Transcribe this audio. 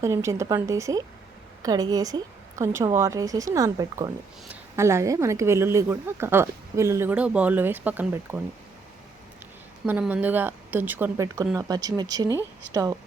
కొంచెం చింతపండు తీసి కడిగేసి కొంచెం వాటర్ వేసేసి నానబెట్టుకోండి. అలాగే మనకి వెల్లుల్లి కూడా కావాలి. వెల్లుల్లి కూడా బౌల్లో వేసి పక్కన పెట్టుకోండి. మనం ముందుగా తుంచుకొని పెట్టుకున్న పచ్చిమిర్చిని స్టవ్.